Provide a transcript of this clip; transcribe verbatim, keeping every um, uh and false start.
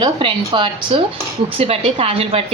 Front parts ఉక్సి పట్టి, కాజుల పట్టి.